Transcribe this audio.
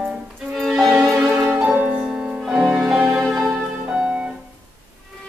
(no speech)